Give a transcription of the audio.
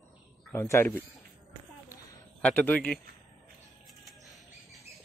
അവൻ ചാടിപ്പോയി. അറ്റത്ത് നോക്കി.